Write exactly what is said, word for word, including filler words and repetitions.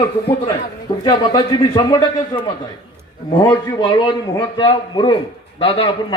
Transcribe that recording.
सुपुत्र आहे. तुमच्या मताची मी शंभर टक्के सहमत आहे. मोहोळची वाळू आणि मोहोळचा मुरुम दादा आपण.